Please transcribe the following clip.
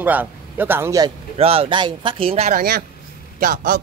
Rồi chứ còn gì. Rồi đây phát hiện ra rồi nha. Trời ơi.